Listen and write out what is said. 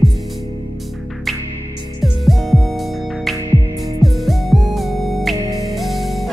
(no speech)